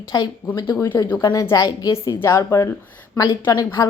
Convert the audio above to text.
ঘুমের থেকে উঠে ওই দোকানে যাই, গেছি, যাওয়ার পরে মালিকটা অনেক ভালো।